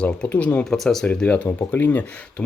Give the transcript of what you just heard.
Потужному процесорі 9-го покоління, тому.